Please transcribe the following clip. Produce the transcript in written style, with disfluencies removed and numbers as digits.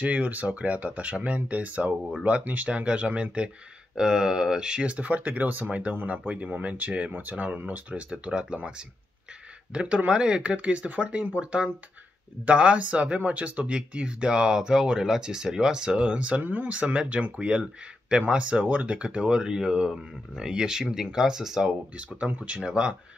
S-au creat atașamente, s-au luat niște angajamente și este foarte greu să mai dăm înapoi din moment ce emoționalul nostru este turat la maxim. Drept urmare, cred că este foarte important, da, să avem acest obiectiv de a avea o relație serioasă, însă nu să mergem cu el pe masă ori de câte ori ieșim din casă sau discutăm cu cineva.